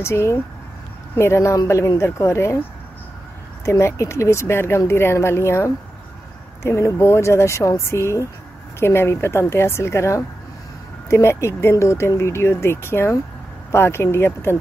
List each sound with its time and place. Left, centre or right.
0.0 s speech: left
3.6 s speech: left